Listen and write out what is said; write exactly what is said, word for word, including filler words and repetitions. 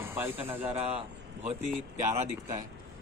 भोपाल का नज़ारा बहुत ही प्यारा दिखता है।